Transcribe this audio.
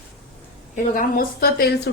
हे बघा, मस्त तेल.